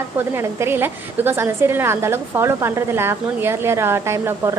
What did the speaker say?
போகுதுன்னு எனக்கு தெரியல. Because அந்த சீரியலை அந்த அளவுக்கு ஃபாலோ பண்ணுறதில்ல. ஆஃப்டர்நூன் இயர்லியர் டைமில் போடுற.